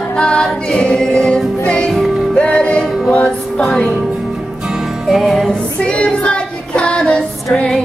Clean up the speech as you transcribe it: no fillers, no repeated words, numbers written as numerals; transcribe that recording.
I didn't think that it was funny, and it seems like you're kinda strange.